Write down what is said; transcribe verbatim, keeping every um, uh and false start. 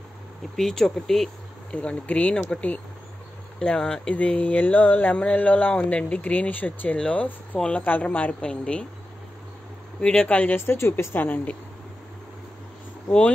ఈ పీచ్ ఒకటి, ఇదిగోండి గ్రీన్ ఒకటి, ఇది ఎల్లో లెమన్ ఎల్లోలా ఉందండి, గ్రీనిష్ వచ్చే ఎల్లో, ఫోన్లో కలర్ మారిపోయింది. వీడియో కాల్ చేస్తే చూపిస్తానండి. ఓన్లీ.